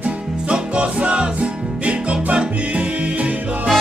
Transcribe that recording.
Son cosas incompartidas.